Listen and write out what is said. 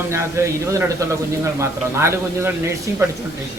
ഞങ്ങൾക്ക് 20-നടുത്തുള്ള കുഞ്ഞുങ്ങൾ മാത്രം, 4 കുഞ്ഞുങ്ങൾ നഴ്സിംഗ് പഠിച്ചുകൊണ്ടിരിക്കുക.